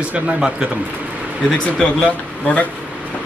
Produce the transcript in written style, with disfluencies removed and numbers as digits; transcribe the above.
करना है, बात खत्म। ये देख सकते हो अगला प्रोडक्ट।